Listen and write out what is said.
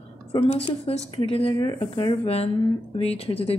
For most of us, career ladder occur when we through the